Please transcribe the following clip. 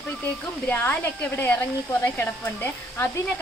അപ്പോഴത്തേക്കും ബ്രാലൊക്കെ ഇവിടെ ഇറങ്ങി കുറെ കിടപ്പുണ്ട്. അതിനെ.